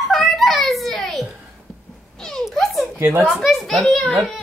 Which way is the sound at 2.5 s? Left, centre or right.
Centre.